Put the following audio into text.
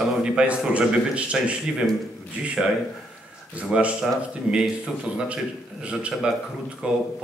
Szanowni Państwo, żeby być szczęśliwym dzisiaj, zwłaszcza w tym miejscu, to znaczy, że trzeba krótko